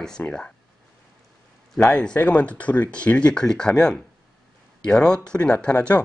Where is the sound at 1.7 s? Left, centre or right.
Centre.